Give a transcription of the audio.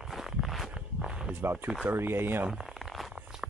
It's about 2:30 a.m.